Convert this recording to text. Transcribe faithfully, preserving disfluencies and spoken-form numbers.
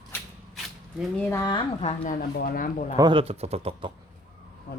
เนี่ยมีน้ำค่ะนั่นน่ะบ่อน้ำโบราณ โอ้ตกตกตกตกตก บ่อ